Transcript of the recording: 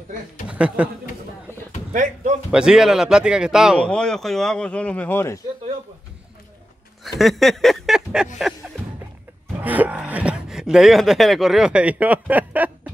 Pues síguelo en la plática que estábamos. Los hoyos que yo hago son los mejores. De ahí donde se le corrió, yo.